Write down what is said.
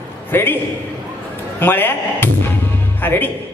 Ready? मळ्यात. हा, ready.